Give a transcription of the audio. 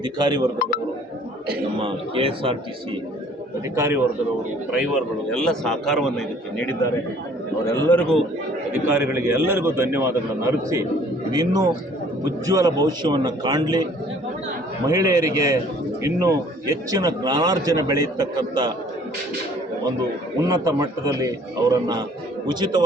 ಅಧಿಕಾರಿ ವರ್ಗದವರು, ನಮ್ಮ KSRTC ಅಧಿಕಾರಿ ವರ್ಗದವರು, ಡ್ರೈವರ್ಗಳು ಎಲ್ಲ ಸಹಕಾರವನ್ನು ಇದಕ್ಕೆ ನೀಡಿದ್ದಾರೆ. ಅವರೆಲ್ಲರಿಗೂ, ಅಧಿಕಾರಿಗಳಿಗೆ ಎಲ್ಲರಿಗೂ ಧನ್ಯವಾದಗಳನ್ನು ಅರ್ಪಿಸಿ, ಇದು ಇನ್ನೂ ಉಜ್ವಲ ಭವಿಷ್ಯವನ್ನು ಕಾಣಲಿ, ಮಹಿಳೆಯರಿಗೆ ಇನ್ನೂ ಹೆಚ್ಚಿನ ಜ್ಞಾನಾರ್ಜನೆ ಬೆಳೆಯತಕ್ಕಂಥ ಒಂದು ಉನ್ನತ ಮಟ್ಟದಲ್ಲಿ ಅವರನ್ನು ಉಚಿತವಾಗಿ.